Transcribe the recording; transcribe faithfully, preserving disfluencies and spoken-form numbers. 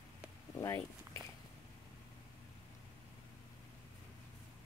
Like.